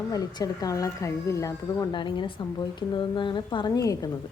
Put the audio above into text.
വലിച്ചെടുക്കാനുള്ള കഴിവില്ലാത്തത് കൊണ്ടാണ് ഇങ്ങനെ സംഭവിക്കുന്നതെന്നാണ് പറഞ്ഞു കേൾക്കുന്നത്.